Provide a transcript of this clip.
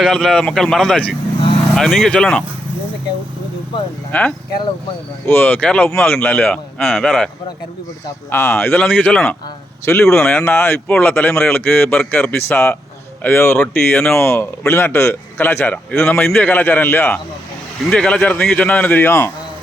காலத்தில் மக்கள் மறந்தாச்சு. அது நீங்கள் சொல்லணும். இது வந்து உப்புமா. ஆ? கேரளா உப்புமா சொல்லுவாங்க. ஓ, கேரளா உப்புமா இல்லையா? ஆ, வேற? அப்புறம் கருப்பட்டி போட்டு சாப்பிடலாம். இதெல்லாம் நீங்கள் சொல்லணும், சொல்லி கொடுக்கணும். ஏன்னா இப்போ உள்ள தலைமுறைகளுக்கு பர்கர், பிஸ்ஸா, அது ரொட்டி, என்ன வெளிநாட்டு கலாச்சாரம். இது நம்ம இந்திய கலாச்சாரம் இல்லையா? இந்திய கலாச்சாரத்தை நீங்கள் சொன்னால் தானே தெரியும்.